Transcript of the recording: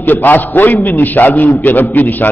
के पास कोई भी निशानी उनके रब की निशानी।